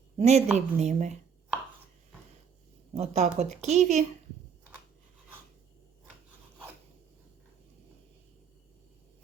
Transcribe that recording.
Не дрібними. Отак от ківі.